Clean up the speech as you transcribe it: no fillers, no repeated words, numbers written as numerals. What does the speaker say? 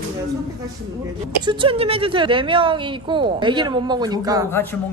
선택하시면 되죠. 추천 좀 해주세요. 4명이고 애기를 못 먹으니까. 같이 먹.